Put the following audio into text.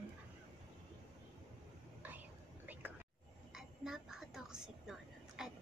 Ay, oh my God. At napaka-toxic nun. At